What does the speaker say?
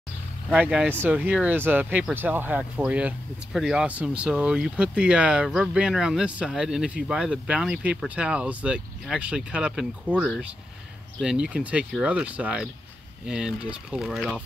All right guys, so here is a paper towel hack for you. It's pretty awesome. So you put the rubber band around this side, and if you buy the Bounty paper towels that actually cut up in quarters, then you can take your other side and just pull it right off.